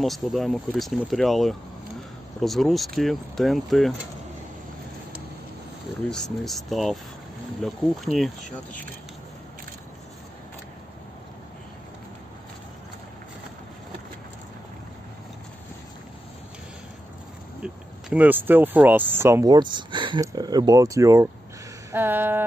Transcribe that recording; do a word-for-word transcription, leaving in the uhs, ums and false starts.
Складаємо корисні матеріали розгрузки, тенти, корисний став для кухні. Щоточки. Ines, tell for us some words about your Uh,